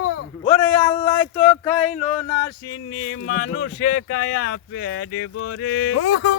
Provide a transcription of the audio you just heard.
ওরে আল্লাহ তো খাইলো না সিন্নি, মানুষে কায়া পেট ভরে।